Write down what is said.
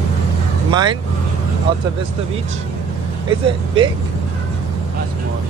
Mine, Altavista Beach. Is it big? Small.